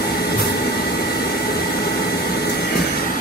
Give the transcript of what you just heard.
(no speech)